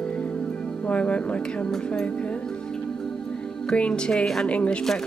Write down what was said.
Why won't my camera focus? Green tea and English breakfast.